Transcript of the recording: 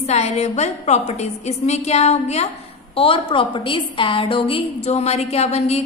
Desirable properties. इसमें क्या हो गया, और प्रॉपर्टीज ऐड होगी, जो हमारी क्या बन गई?